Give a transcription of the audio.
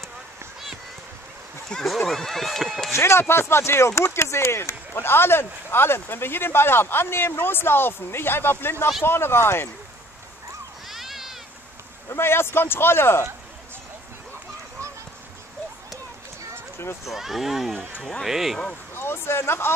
Schöner Pass, Matteo, gut gesehen. Und Ahlen, wenn wir hier den Ball haben, annehmen, loslaufen, nicht einfach blind nach vorne rein. Immer erst Kontrolle. Schönes Tor. Hey. Außen, nach außen.